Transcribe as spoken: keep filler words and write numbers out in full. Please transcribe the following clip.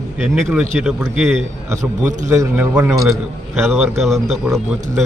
ఎన్నికలు వచ్చేటప్పటికి అసలు బూత్ల దగ్గర నిలబడడం లేదు. పేద వర్గాలంతా కూడా బూత్ల దగ్గర.